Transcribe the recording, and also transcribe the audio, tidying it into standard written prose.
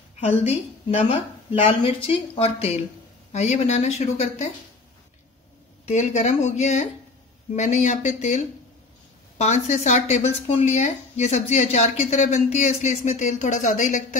हल्दी, नमक, लाल मिर्ची और तेल। आइए बनाना शुरू करते हैं। तेल गरम हो गया है। मैंने यहाँ पे तेल 5 से 7 टेबलस्पून लिया है। ये सब्ज़ी अचार की तरह बनती है, इसलिए इसमें तेल थोड़ा ज़्यादा ही लगता है।